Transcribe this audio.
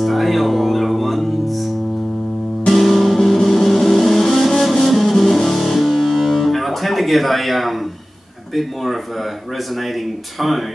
Stay, all little ones. And I tend to get a bit more of a resonating tone.